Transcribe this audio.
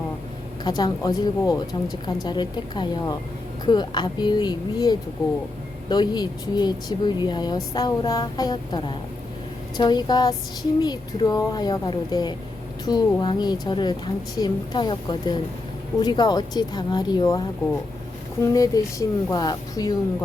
가장 어질고 정직한 자를 택하여 그 아비의 위에 두고 너희 주의 집을 위하여 싸우라 하였더라. 저희가 심히 두려워하여 가로되 두 왕이 저를 당치 못하였거든 우리가 어찌 당하리요 하고 국내 대신과 부윤과.